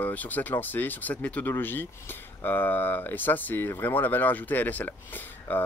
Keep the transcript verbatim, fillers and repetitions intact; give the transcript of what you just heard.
sur cette lancée, sur cette méthodologie. Euh, et ça, c'est vraiment la valeur ajoutée à L S L. Euh,